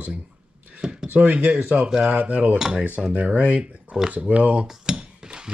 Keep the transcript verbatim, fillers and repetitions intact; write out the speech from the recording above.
So you get yourself that. That'll look nice on there, right? Of course it will.